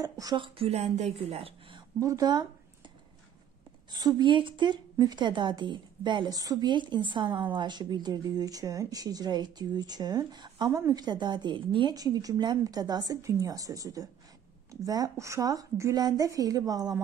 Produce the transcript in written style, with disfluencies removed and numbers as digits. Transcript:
Uşaq güləndə gülər. Burada subyektdir, mübtəda deyil. Bəli, subyekt insan anlayışı bildirdiyi üçün, iş icra etdiyi üçün, amma mübtəda deyil. Niyə? Çünki cümlənin mübtədası dünya sözüdür. Və uşaq güləndə feili bağlama.